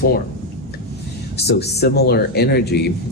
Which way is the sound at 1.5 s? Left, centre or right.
Left.